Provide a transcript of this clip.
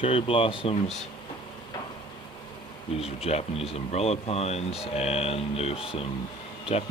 Cherry blossoms. These are Japanese umbrella pines, and there's some Japanese.